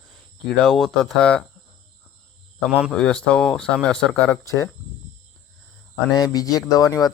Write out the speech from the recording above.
કીડાઓ તથા તમામ વ્યવસ્થાઓ સામે અસરકારક છે. અને બીજી એક દવાની વાત.